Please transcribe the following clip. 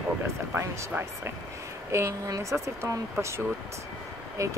אוגוסט 2017. אני עושה סרטון פשוט, כי